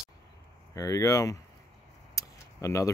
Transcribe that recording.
There you go. Another.